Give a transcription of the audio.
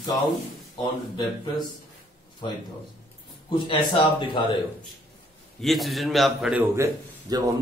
Discount on debtors 5,000, कुछ ऐसा आप दिखा रहे हो। ये सिचुएशन में आप खड़े हो गए जब हम।